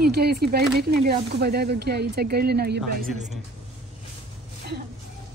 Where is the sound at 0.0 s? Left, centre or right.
Right.